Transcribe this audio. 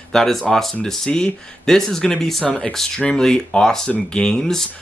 That is awesome to see. This is going to be some extremely awesome games.